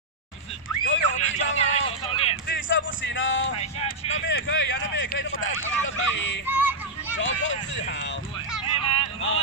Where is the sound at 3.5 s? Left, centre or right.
Centre.